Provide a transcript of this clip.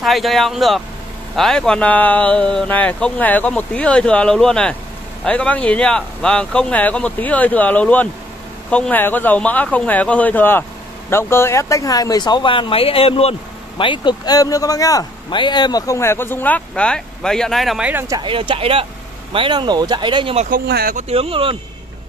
Thay cho em cũng được. Đấy, còn này không hề có một tí hơi thừa nào luôn này. Đấy các bác nhìn nhá. Vâng, không hề có một tí hơi thừa nào luôn. Không hề có dầu mỡ, không hề có hơi thừa. Động cơ STEC 2 16 van, máy êm luôn. Máy cực êm nữa các bác nhá. Máy êm mà không hề có rung lắc. Đấy, và hiện nay là máy đang chạy đó. Máy đang nổ chạy đấy nhưng mà không hề có tiếng luôn.